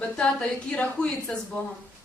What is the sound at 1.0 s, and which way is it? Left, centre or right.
Speech, right.